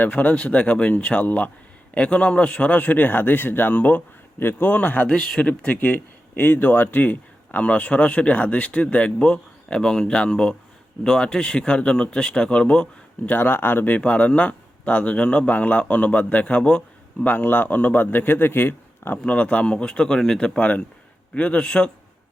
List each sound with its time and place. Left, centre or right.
0.0 s speech: left
5.1 s speech: centre
13.2 s speech: left
16.6 s a sound: centre
17.2 s speech: left
19.2 s speech: left
20.6 s speech: left